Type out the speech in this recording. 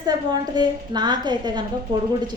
బాగుంటుంది. నాకైతే కనుక కోడిగుడ్డు.